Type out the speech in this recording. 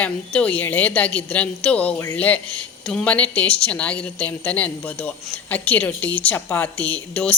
ಅಂತೂ ಎಳೆದಾಗಿದ್ರಂತೂ ಒಳ್ಳೆ ತುಂಬಾ ಟೇಸ್ಟ್ ಚೆನ್ನಾಗಿರುತ್ತೆ ಅಂತಲೇ ಅನ್ಬೋದು. ಅಕ್ಕಿ ರೊಟ್ಟಿ, ಚಪಾತಿ, ದೋಸೆ.